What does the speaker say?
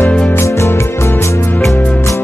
(no speech)